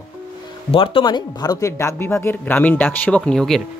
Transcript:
বর্তমানে ভারতের ডাক বিভাগের গ্রামীণ ডাকসেবক নিয়োগের